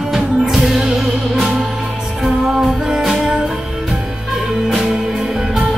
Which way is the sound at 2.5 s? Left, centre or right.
Centre.